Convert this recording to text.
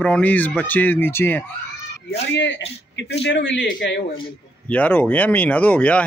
Brownies बच्चे नीचे हैं। यार ये कितनी देर हो गई लेके आए हुए हैं इनको? यार हो गया महीना तो हो गया।